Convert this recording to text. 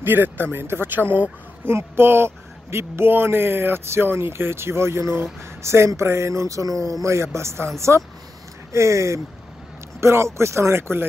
Direttamente. Facciamo un po' di buone azioni che ci vogliono sempre e non sono mai abbastanza. E però questa non è quella.